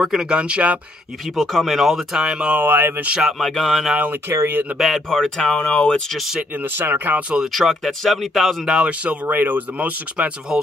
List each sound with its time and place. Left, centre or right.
0.0 s speech: centre
0.3 s speech: right
1.3 s speech: centre
2.5 s speech: right
3.2 s speech: centre
4.3 s speech: right
4.7 s speech: centre
5.1 s speech: centre
5.6 s speech: left
6.1 s speech: centre
6.6 s speech: right
7.5 s speech: centre
8.8 s speech: right
9.8 s speech: right